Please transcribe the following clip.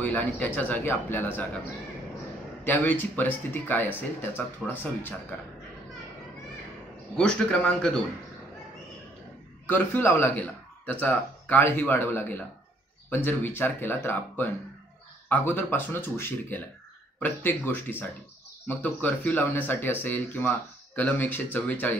होईल आणि त्याच्या जागी आपल्याला जागा मिळेल. त्यावेळची परिस्थिती काय असेल त्याचा थोडासा विचार करा. गोष्ट क्रमांक 2, कर्फ्यू लावला गेला, त्याचा काळही वाढवला गेला. पण जर विचार केला तर आपण अगोदरपासूनच उशीर केलाय प्रत्येक गोष्टीसाठी. मग तो कर्फ्यू लावण्यासाठी असेल किंवा कलम 144.